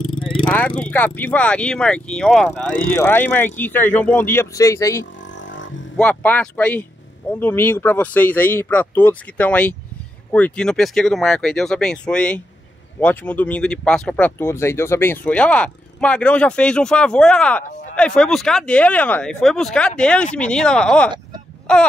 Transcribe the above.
Água do Capivari, Marquinhos, ó. Tá aí, ó. Aí, Marquinhos, Sérgio, bom dia pra vocês aí. Boa Páscoa aí. Bom domingo pra vocês aí, pra todos que estão aí curtindo o Pesqueiro do Marco aí. Deus abençoe, hein? Um ótimo domingo de Páscoa pra todos aí. Deus abençoe. Olha lá, o Magrão já fez um favor, olha lá. Ele foi buscar dele, olha lá. Ele foi buscar dele esse menino, olha lá, ó. Olha lá.